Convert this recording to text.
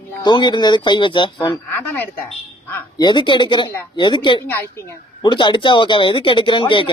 தூங்கிட்டு இருந்த எதுக்கு 5 வச்ச ஃபோன்? நான் தானே எடுத்தேன். எதுக்கு எடுக்கிறேன்? எதுக்கு அடிச்சிட்டீங்க? புடிச்சு அடிச்சா ஓகேவா? எதுக்கு எடுக்கிறேன்னு கேக்குறேன்.